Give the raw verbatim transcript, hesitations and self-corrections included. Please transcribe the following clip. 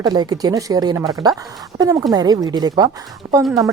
Like ചെയ്യാനും share ചെയ്യാനും മറക്കണ്ട. അപ്പം നമുക്ക് നേരെ വീഡിയോയിലേക്ക് പോകാം. അപ്പം നമ്മുടെ.